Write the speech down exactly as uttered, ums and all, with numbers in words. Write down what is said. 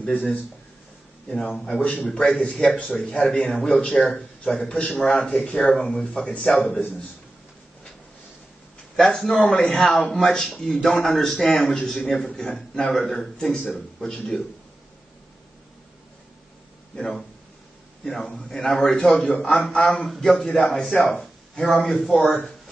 Business. You know, I wish he would break his hip so he had to be in a wheelchair so I could push him around and take care of him and we fucking sell the business. That's normally how much you don't understand what your significant other thinks of what you do. You know, you know, and I've already told you, I'm, I'm guilty of that myself. Here I'm euphoric.